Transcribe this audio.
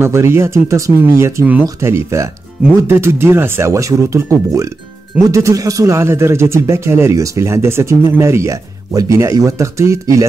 نظريات تصميمية مختلفة. مدة الدراسة وشروط القبول. مدة الحصول على درجة البكالوريوس في الهندسة المعمارية والبناء والتخطيط إلى